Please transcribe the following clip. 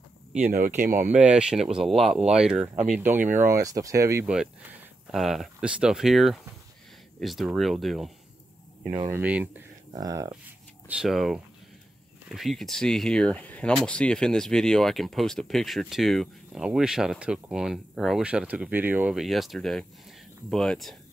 You know, it came on mesh and it was a lot lighter. I mean, don't get me wrong, that stuff's heavy, but this stuff here is the real deal. You know what I mean? So if you could see here, and I'm gonna see if in this video I can post a picture too. I wish I'd have took one, or I wish I'd have took a video of it yesterday, but.